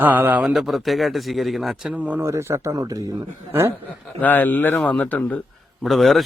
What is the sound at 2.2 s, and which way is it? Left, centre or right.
Speech, right.